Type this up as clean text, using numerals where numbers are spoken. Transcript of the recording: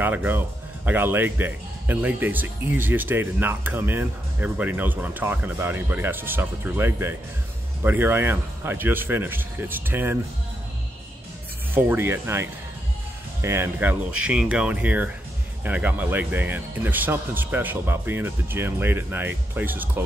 Gotta go. I got leg day. And leg day is the easiest day to not come in. Everybody knows what I'm talking about. Anybody has to suffer through leg day. But here I am. I just finished. It's 10:40 at night. And got a little sheen going here. And I got my leg day in. And there's something special about being at the gym late at night, places closed.